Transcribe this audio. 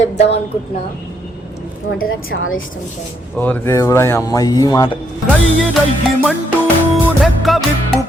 చెప్దాం అనుకుంటున్నా, నువ్వంటే నాకు చాలా ఇష్టం సోను. ఓరి దేవుడా, ఈ అమ్మ ఈ మాట. రయ్యి రయ్యిమంటూ రెక్క విప్పు.